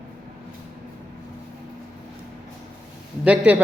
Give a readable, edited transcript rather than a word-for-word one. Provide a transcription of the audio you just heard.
দেখতে।